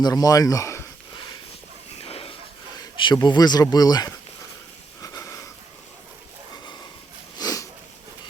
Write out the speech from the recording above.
Нормально. Що би ви зробили?